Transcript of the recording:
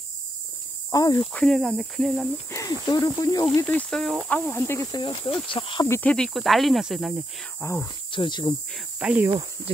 아유, 큰일 났네, 큰일 났네. 여러분, 여기도 있어요. 아우, 안 되겠어요. 또 저 밑에도 있고 난리 났어요, 난리. 아우, 저 지금 빨리요. 이제.